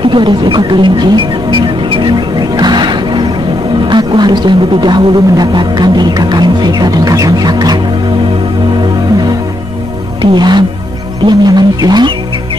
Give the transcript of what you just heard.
Itu ada seekor kelinci. Aku harus yang lebih dahulu mendapatkan dari Kakang Seta dan Kakang Saka. Diam, diam ya manis ya.